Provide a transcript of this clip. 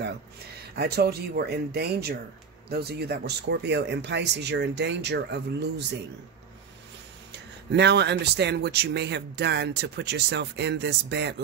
I told you you were in danger. Those of you that were Scorpio and Pisces, you're in danger of losing. Now I understand what you may have done to put yourself in this bad